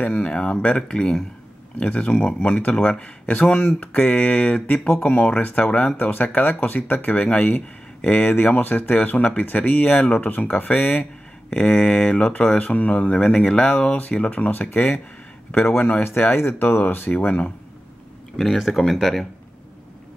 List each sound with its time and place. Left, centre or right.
0.0 s speech: left
5.9 s speech: left
18.3 s speech: centre